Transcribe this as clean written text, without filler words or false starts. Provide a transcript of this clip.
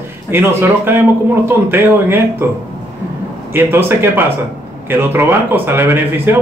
Y nosotros caemos como unos tontejos en esto. Y entonces, ¿qué pasa? Que el otro banco sale beneficiado.